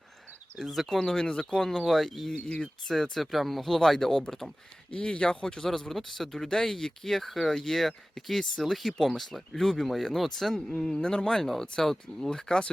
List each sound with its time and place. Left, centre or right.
0.6 s speech: centre
0.9 s speech: centre
2.4 s speech: left
2.8 s speech: centre
4.9 s speech: left; by 10.6 s centre
10.9 s speech: centre